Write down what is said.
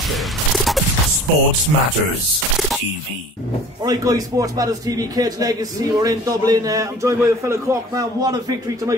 Sports Matters TV. Alright guys, Sports Matters TV, Cage Legacy, we're in Dublin. I'm joined by a fellow Cork man. What a victory tonight.